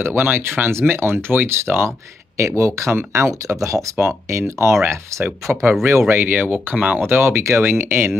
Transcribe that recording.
That when I transmit on DroidStar, it will come out of the hotspot in RF. So proper real radio will come out, although I'll be going in